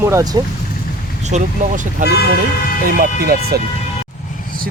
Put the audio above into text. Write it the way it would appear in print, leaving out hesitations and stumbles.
মোড় আছে, স্বরূপনগর সে ঢালির মোড়েই এই মাতৃ নার্সারি।